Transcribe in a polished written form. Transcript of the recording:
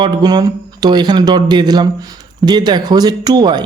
গুণন, তো এখানে ডট দিয়ে দিলাম, দিয়ে দেখো যে 2i।